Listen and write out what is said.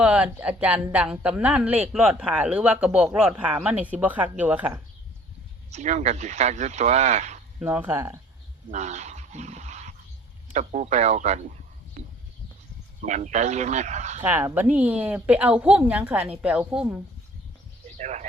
อาจารย์ดังตำนานเลขลอดผ่าหรือว่ากระบอกลอดผ่ามันนี่สิบ่คักอยู่อะค่ะ เรื่องกันสิคักอยู่ตัว เนาะค่ะ ตะปูไปเอากัน มันใจอยู่ไหม ค่ะบัดนี้ไปเอาพุ่มหยังค่ะ นี่ไปเอาพุ่ม